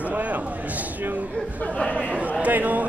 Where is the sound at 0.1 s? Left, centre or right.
Right.